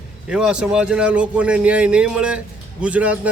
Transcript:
એવા સમાજના લોકોને ન્યાય નહીં મળે. ગુજરાતના.